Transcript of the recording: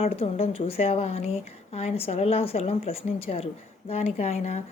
ఉండడం చూశావా అని ఆయన సల్లల్లాహు అలైహి వసల్లం ప్రశ్నించారు. దానికి ఆయన.